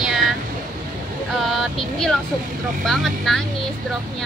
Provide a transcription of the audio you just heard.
Tinggi langsung drop banget, nangis dropnya.